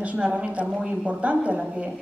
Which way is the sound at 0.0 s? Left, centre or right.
Right.